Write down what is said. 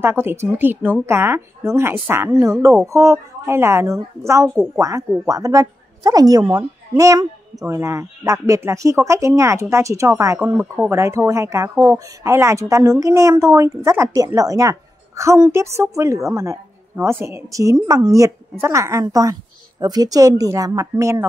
Ta có thể nướng thịt, nướng cá, nướng hải sản, nướng đồ khô hay là nướng rau củ quả vân vân. Rất là nhiều món nem. Rồi là đặc biệt là khi có khách đến nhà chúng ta chỉ cho vài con mực khô vào đây thôi, hay cá khô, hay là chúng ta nướng cái nem thôi, rất là tiện lợi nha. Không tiếp xúc với lửa mà nó sẽ chín bằng nhiệt, rất là an toàn. Ở phía trên thì là mặt men nó.